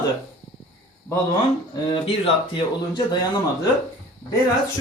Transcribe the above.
Balon bir raptiye olunca dayanamadı. Berat şu